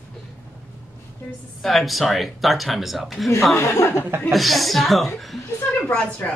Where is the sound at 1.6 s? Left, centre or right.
Centre.